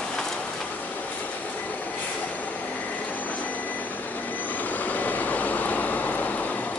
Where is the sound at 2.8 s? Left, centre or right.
Left.